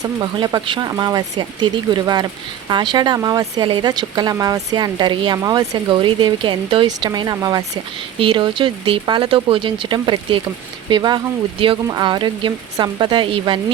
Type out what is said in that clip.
బహుళపక్షం అమావాస్య తిథి గురువారం. ఆషాఢ అమావాస్య లేదా చుక్కల అమావాస్య అంటారు. ఈ అమావాస్య గౌరీదేవికి ఎంతో ఇష్టమైన అమావాస్య. ఈరోజు దీపాలతో పూజించటం ప్రత్యేకం. వివాహం, ఉద్యోగం, ఆరోగ్యం, సంపద ఇవన్నీ.